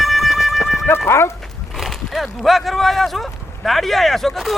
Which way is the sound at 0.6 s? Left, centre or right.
Left.